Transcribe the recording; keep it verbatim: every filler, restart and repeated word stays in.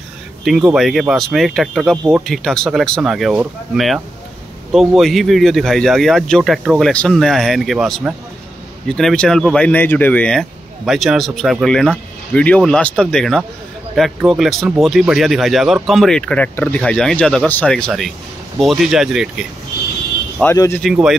टिंकू भाई के पास में एक ट्रैक्टर का बहुत ठीक ठाक सा कलेक्शन आ गया और नया, तो वही वीडियो दिखाई जाएगी आज जो ट्रैक्टर का कलेक्शन नया है इनके पास में। जितने भी चैनल पर भाई नए जुड़े हुए हैं भाई चैनल सब्सक्राइब कर लेना, वीडियो को लास्ट तक देखना। ट्रैक्टर का कलेक्शन बहुत ही बढ़िया दिखाई जाएगा और कम रेट का ट्रैक्टर दिखाई जाएंगे ज़्यादातर सारे के सारे बहुत ही जायज़ रेट के। आज जी टिंकू भाई।